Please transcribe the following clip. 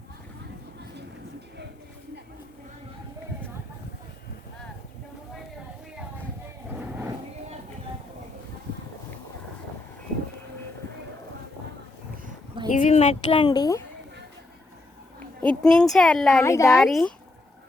ఇవి మెట్లండి. ఇటు నుంచే వెళ్ళాలి దారి.